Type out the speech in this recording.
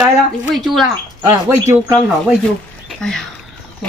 来了。你喂猪了？啊，喂猪刚好喂猪。哎呀。